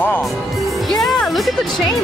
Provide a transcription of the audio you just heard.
Long. Yeah, look at the chain.